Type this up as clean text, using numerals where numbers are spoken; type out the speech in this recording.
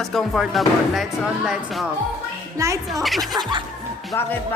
Comfortable. Lights on, lights off. Lights off. Bakit?